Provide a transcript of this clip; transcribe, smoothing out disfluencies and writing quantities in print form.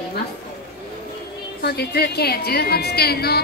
います。本日計18点の。